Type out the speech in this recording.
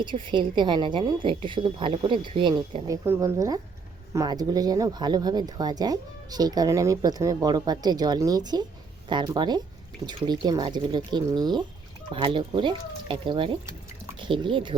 কিছু ফেলতে হয় না জানেন তো, একটু শুধু ভালো করে ধুয়ে নিতে হয়। দেখুন বন্ধুরা, মাছগুলো যেন ভালোভাবে ধোয়া যায় সেই কারণে আমি প্রথমে বড় পাত্রে জল নিয়েছি, তারপরে ঝুড়িতে মাছগুলোকে নিয়ে ভালো করে একেবারে খেলিয়ে ধুয়ে।